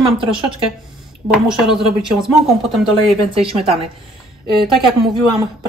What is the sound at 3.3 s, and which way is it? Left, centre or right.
Speech, centre.